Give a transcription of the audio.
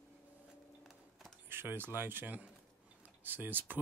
Make sure it's lighting. So it's